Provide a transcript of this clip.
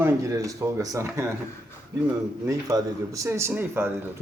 Gireriz Tolga sana yani. Bilmiyorum ne ifade ediyor. Bu senin için ne ifade ediyor?